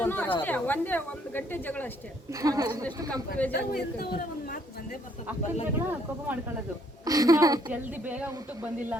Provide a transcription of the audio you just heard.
ಅಷ್ಟೇ, ಒಂದೇ ಒಂದು ಗಂಟೆ ಜಗಳ ಅಷ್ಟೇ. ಎಷ್ಟು ಕಾಂಪ್ರಮೈಸ್. ಅಕ್ಕನ ಜಗಳ ಕೋಪ ಮಾಡ್ಕೊಳ್ಳೋದು, ಜಲ್ದಿ ಬೇಗ ಊಟಕ್ಕೆ ಬಂದಿಲ್ಲ.